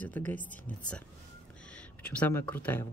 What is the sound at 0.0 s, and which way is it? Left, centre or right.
Speech, centre.